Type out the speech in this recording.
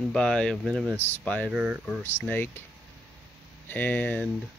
By a venomous spider or snake, and